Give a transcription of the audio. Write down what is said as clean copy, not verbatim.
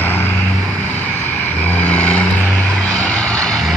(no speech)